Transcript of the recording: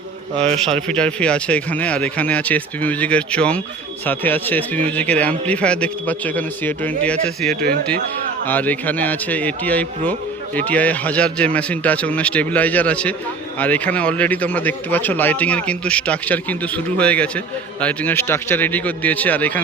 সার্ফি টার্ফি আছে এখানে। আর এখানে আছে এসপি মিউজিকের চং, সাথে আছে এসপি মিউজিকের অ্যাম্পলিফায়ার দেখতে পাচ্ছ। এখানে CA20 আছে, CA20। আর এখানে আছে ATI pro, ATI 1000 যে মেশিনটা আছে ওখানে স্টেবিলাইজার আছে। আর এখানে অলরেডি তোমরা দেখতে পাচ্ছ লাইটিংয়ের কিন্তু স্ট্রাকচার কিন্তু শুরু হয়ে গেছে, লাইটিংয়ের স্ট্রাকচার রেডি করে দিয়েছে। আর এখানে।